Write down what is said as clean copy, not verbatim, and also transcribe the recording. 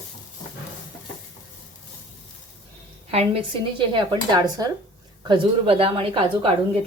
Hand मिक्सीने जे हे आपण जाडसर खजूर, बदाम आणि काजू काढून घेतले.